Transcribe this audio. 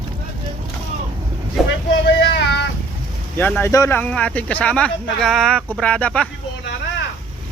Yan idol, ang ating kasama, nagakubrada pa.